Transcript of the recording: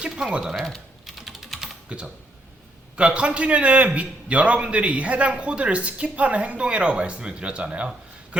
Skip한 거잖아요. 그쵸? 그러니까 continue는 여러분들이 이 해당 코드를 skip하는 행동이라고 말씀을 드렸잖아요.